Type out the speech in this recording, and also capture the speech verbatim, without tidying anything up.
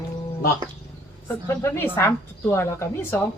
เนาะ เพิ่นเพิ่นเพิ่นมีสามตัวแล้วก็มีสอง